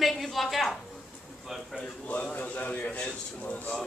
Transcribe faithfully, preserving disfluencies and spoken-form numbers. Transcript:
Make me block out? Blood pressure. Blood goes out of your head.